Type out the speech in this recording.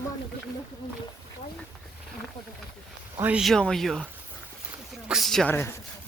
Ой, йо-моє. Кустяри.